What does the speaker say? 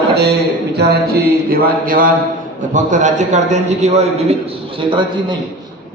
मध्ये विचारांची देवाणघेवाण फक्त राज्यकर्त्यांची किंवा विविध क्षेत्राची नाही.